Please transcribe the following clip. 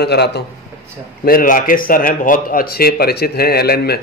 कराता हूँ। अच्छा। मेरे राकेश सर हैं, बहुत अच्छे परिचित हैं एलएन में।